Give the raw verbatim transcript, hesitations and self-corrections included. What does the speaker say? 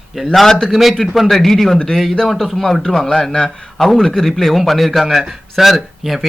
எல்லாத்துக்குமே ட்வீட் பண்ற டிடி வந்துட்டு இதை மட்டும் சும்மா விட்டுருவாங்களா என்ன? அவங்களுக்கு ரிப்ளைவும் பண்ணியிருக்காங்க. சார், என்.